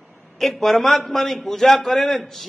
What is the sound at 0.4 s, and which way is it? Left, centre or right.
A man's voice, centre.